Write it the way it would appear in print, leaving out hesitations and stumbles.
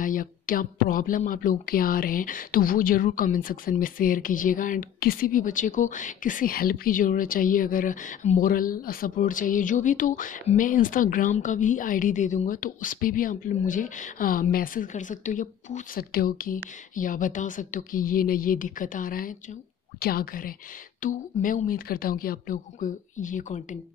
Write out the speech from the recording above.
या क्या प्रॉब्लम आप लोगों के आ रहे हैं, तो वो ज़रूर कमेंट सेक्शन में शेयर कीजिएगा। एंड किसी भी बच्चे को किसी हेल्प की ज़रूरत चाहिए, अगर मॉरल सपोर्ट चाहिए जो भी, तो मैं इंस्टाग्राम का भी आईडी दे दूँगा, तो उस पर भी आप लोग मुझे मैसेज कर सकते हो या पूछ सकते हो कि या बता सकते हो कि ये ना ये दिक्कत आ रहा है तो क्या करें। तो मैं उम्मीद करता हूँ कि आप लोगों को ये कंटेंट।